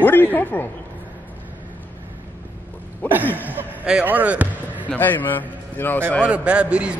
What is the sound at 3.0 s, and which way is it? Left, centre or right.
Speech, left.